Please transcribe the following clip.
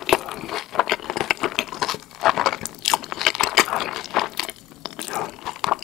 (no speech)